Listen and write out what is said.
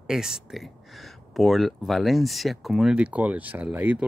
Este, por Valencia Community College, al ladito.